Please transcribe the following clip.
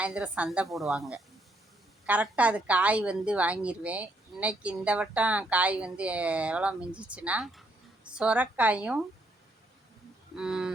சாயந்தரம் சந்தை போடுவாங்க. கரெக்டாக அது காய் வந்து வாங்கிடுவேன். இன்றைக்கி இந்த வட்டம் காய் வந்து எவ்வளோ மிஞ்சிச்சுன்னா சொரக்காயும்.